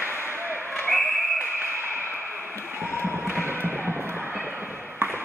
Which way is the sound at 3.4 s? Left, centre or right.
Right.